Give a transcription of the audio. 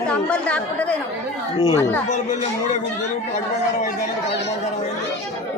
అంబలు దాక్కుంటే పోయినాం. మూడే గుడిసెలు కాకి బంగారం అయింది, కాకి బంగారం అయింది.